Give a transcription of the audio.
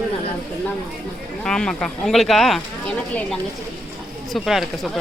ஆமாக்கா, உங்களுக்கா? எனக்கு இல்லை, என் தங்கச்சி. சூப்பராக இருக்குது, சூப்பராக.